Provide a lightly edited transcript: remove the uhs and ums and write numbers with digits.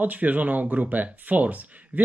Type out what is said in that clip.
Odświeżoną grupę Force.